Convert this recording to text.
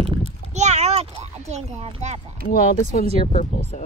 Yeah, I want Dan to have that bag. Well, this one's your purple, so.